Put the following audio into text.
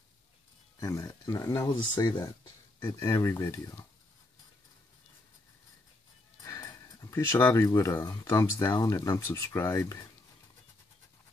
And I will just say that in every video. I'm pretty sure a lot of you would thumbs down and unsubscribe.